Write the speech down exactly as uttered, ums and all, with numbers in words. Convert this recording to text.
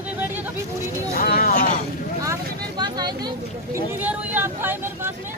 बैठ के कभी पूरी नहीं होती। आप अभी मेरे पास आए थे, कितनी देर हुई आपको आए मेरे पास में?